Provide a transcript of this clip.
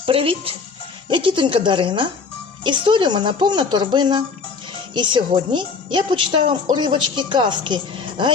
Привіт! Я тітонька Дарина. Історія у мене повна торбина. І сьогодні я почитаю вам уривочки казки.